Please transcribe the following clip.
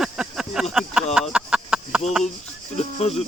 Ulan Kaan. Balonu tutturamadım.